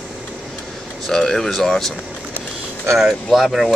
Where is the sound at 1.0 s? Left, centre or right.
Centre.